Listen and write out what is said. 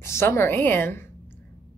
Summer Ann?